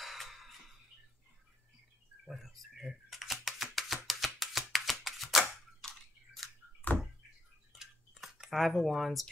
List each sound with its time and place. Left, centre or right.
0.0 s music: centre
2.2 s a sound: centre
6.8 s door: left
7.7 s cutlery: centre